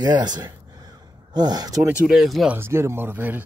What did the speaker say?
Answer. 22 days left. Let's get it, motivators.